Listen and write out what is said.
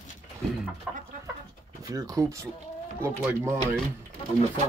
If your coops look like mine in the fall,